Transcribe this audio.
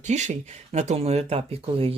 Тіший на тому етапі, коли